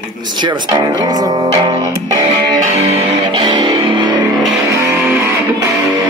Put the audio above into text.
С чем? С перегрузом?